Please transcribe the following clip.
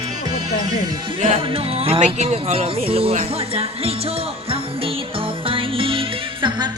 ไม่ไปกินกับเขาเหรอไม่เห็นลงมา พ่อจะให้โชคทำดีต่อไป สัพพ